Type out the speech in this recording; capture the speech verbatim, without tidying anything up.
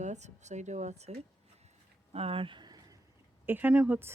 গাছ সাইডেও আছে। আর এখানে হচ্ছে।